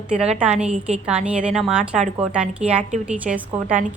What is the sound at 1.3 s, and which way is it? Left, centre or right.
A woman's voice, centre.